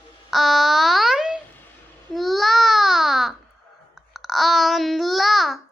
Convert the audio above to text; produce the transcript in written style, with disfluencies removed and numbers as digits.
Anla. Anla.